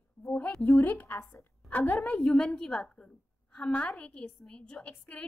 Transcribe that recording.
वो है uric acid. अगर मैं ह्यूमन की बात करूं, हमारे केस में जो एक्सक्रीट